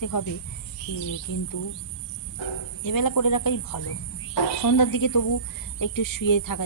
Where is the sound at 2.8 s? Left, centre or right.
Left.